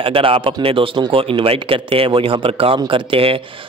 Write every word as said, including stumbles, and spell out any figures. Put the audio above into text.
अगर आप अपने दोस्तों को इनवाइट करते हैं, वो यहाँ पर काम करते हैं।